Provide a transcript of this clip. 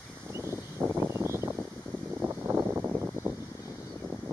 (no speech)